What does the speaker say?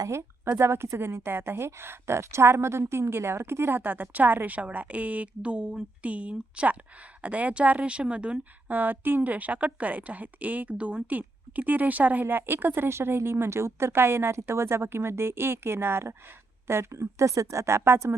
आहे, वजाबाकीचं गणित आहे आता हे. तर 4मधून 3 गेल्यावर किती राहतात? आता 4 रेषा वडा, 1 2 3 4. आता या 4 रेषेमधून 3 रेषा कट करायच्या आहेत, 1 2 3. किती रेषा राहिल्या? एकच रेषा राहिली, म्हणजे उत्तर काय येणार इथं वजाबाकीमध्ये? 1 येणार. तर तसंच आता 5.